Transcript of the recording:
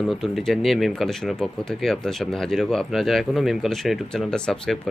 নতুন ডিজাইন নিয়ে মিম কালেকশনের পক্ষ থেকে আপনার সামনে হাজির হবো। আপনারা যারা এখনও মিম কালেকশন ইউটিউব চ্যানেলটা সাবস্ক্রাইব